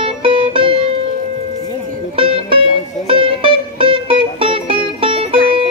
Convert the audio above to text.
ঠিক আছে?